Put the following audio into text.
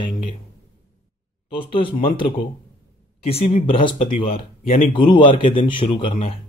जाएंगे। दोस्तों, इस मंत्र को किसी भी बृहस्पतिवार यानी गुरुवार के दिन शुरू करना है।